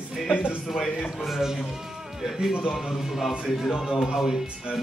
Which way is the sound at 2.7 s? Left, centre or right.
Centre.